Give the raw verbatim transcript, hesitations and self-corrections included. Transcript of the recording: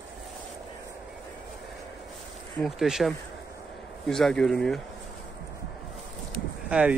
Muhteşem, güzel görünüyor. Her